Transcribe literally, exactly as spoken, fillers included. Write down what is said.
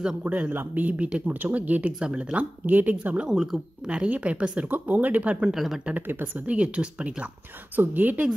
Exam கூட எழுதலாம். BE BTech முடிச்சவங்க கேட் எக்ஸாம் எழுதலாம். கேட் எக்ஸாமில் உங்களுக்கு நிறைய பேப்பர்ஸ் இருக்கும். உங்கள் டிபார்ட்மெண்ட் ரெலவெண்ட்டான பேப்பர்ஸ் வந்து நீங்கள் சூஸ் பண்ணிக்கலாம். So gate exam.